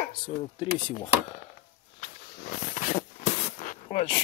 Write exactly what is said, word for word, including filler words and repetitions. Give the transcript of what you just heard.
сорок три всего.